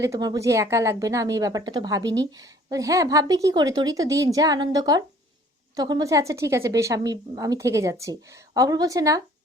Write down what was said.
তোমার বুঝি একা লাগবে না, আমি এই ব্যাপারটা তো ভাবিনি। হ্যাঁ ভাববে কি করে, তোরই তো দিন, যা আনন্দ কর। তখন বলছে আচ্ছা ঠিক আছে বেশ, আমি আমি থেকে যাচ্ছি। অভ্র বলছে না।